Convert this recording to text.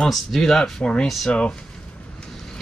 Wants to do that for me, so.